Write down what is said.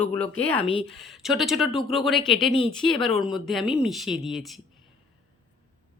ওগুলোকে আমি ছোট ছোট টুকরো করে কেটে নিয়েছি, এবার ওর মধ্যে আমি মিশিয়ে দিয়েছি।